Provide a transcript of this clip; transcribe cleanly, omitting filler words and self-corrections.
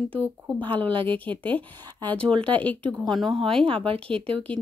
কিন্তু খুব ভালো লাগে খেতে। ঝোলটা একটু ঘন হয়, আবার খেতেও কিন্তু।